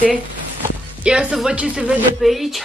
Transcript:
Ia să văd ce se vede pe aici.